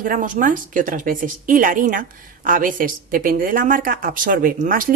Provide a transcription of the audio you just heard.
Gramos más que otras veces. Y la harina, a veces, depende de la marca, absorbe más.